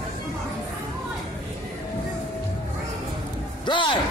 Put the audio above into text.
Drive.